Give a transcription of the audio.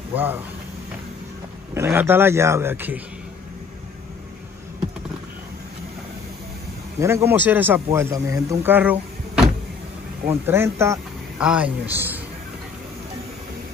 Wow. Miren hasta la llave aquí. Miren cómo cierra esa puerta, mi gente. Un carro con 30 años.